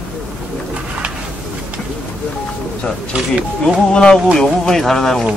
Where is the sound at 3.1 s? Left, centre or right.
Centre.